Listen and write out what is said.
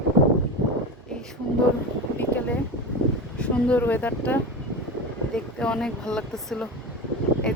এই সুন্দর বিকেলে সুন্দর ওয়েদারটা দেখতে অনেক ভালো লাগতেছিল। এই।